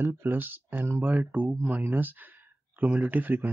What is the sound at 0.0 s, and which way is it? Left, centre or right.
Speech, right.